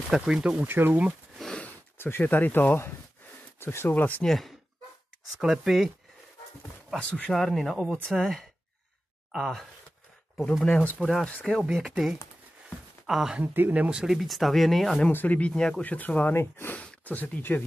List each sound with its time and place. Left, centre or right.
0.1 s speech: centre
0.6 s speech: right
1.6 s speech: left
4.2 s speech: centre
7.0 s speech: centre
7.3 s speech: centre
10.6 s speech: centre
11.0 s speech: centre
13.4 s speech: right
13.8 s speech: centre
15.0 s speech: left
16.3 s speech: left
16.7 s speech: centre